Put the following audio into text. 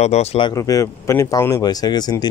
10 लाख रुपियाँ पनि पाउने भइसकेका छन्।